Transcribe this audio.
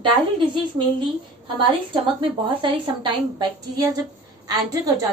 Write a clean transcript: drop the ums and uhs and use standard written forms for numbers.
Diarrhoeal disease mainly हमारे stomach में बहुत सारे समटाइम बैक्टीरिया जब एंटर कर जाते।